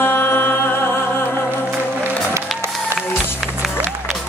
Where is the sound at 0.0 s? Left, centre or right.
Left.